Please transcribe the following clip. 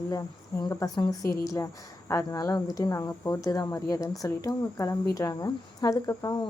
இல்லை, எங்கள் பசங்க சரியில்லை, அதனால வந்துட்டு நாங்கள் போகிறது தான் மரியாதைன்னு சொல்லிட்டு அவங்க கிளம்பிடுறாங்க. அதுக்கப்புறம்.